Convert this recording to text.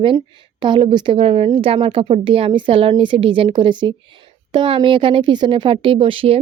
তাহলে বুঝতে পারবেন জামার কাপড় দিয়ে আমি সেলার নিচে ডিজাইন করেছি। তো আমি এখানে পিছনের পাটটি বসিয়ে।